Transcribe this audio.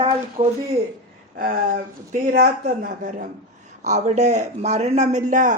കൊതി തീരാത്ത നഗരം. അവിടെ മരണമില്ല.